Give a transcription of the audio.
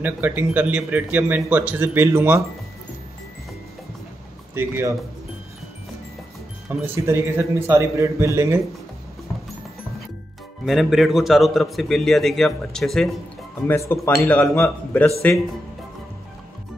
मैंने कटिंग कर ली है ब्रेड की, अब मैं इनको अच्छे से बेल लूँगा। देखिए आप, हम इसी तरीके से अपनी सारी ब्रेड बेल लेंगे। मैंने ब्रेड को चारों तरफ से बेल लिया, देखिए आप अच्छे से। अब मैं इसको पानी लगा लूँगा ब्रश से।